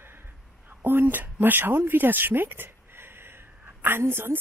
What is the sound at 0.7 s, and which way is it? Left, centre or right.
A woman's voice, right.